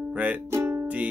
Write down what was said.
Right? D.